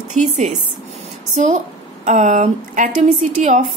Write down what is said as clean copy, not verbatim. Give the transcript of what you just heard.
Thesis. So atomicity of